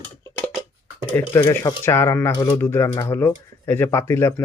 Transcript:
একটু আগে সব চা রান্না হলো, দুধ রান্না হলো। এই যে পাতিলে আপনার।